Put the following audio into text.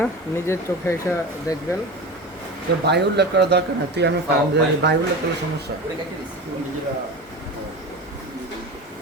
নিজের চোখে এসে দেখবেন। তো বায়ু উল্লেখ করা দরকার না, তুই আমার ফার্ম বায়ু উল্লেখ করলে সমস্যা।